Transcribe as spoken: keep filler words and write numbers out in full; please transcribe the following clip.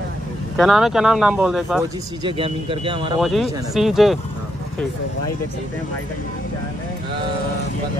क्या नाम है, क्या नाम नाम बोल दे एक बार। फौजी सीजे गेमिंग करके हमारा फौजी सीजे, ठीक। तो भाई देख सकते हैं भाई का यूट्यूब चैनल है।